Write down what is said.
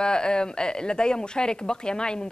لدي مشارك بقي معي منذ.